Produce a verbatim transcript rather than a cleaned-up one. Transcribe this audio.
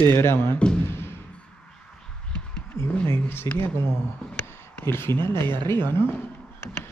Diorama, ¿eh? Y bueno, y sería como el final ahí arriba, ¿no?